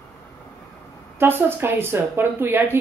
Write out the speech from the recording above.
तसंच काहीसं, परंतु या.